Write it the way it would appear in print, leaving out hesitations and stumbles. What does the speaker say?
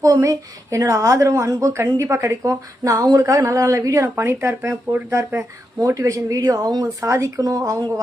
எப்போவுமே என்னோடய ஆதரவும் அன்பும் கண்டிப்பாக கிடைக்கும். நான் அவங்களுக்காக நல்ல நல்ல வீடியோ நான் பண்ணிட்டு தான் இருப்பேன், போட்டுட்டு தான் இருப்பேன். மோட்டிவேஷன் வீடியோ, அவங்க சாதிக்கணும், அவங்க.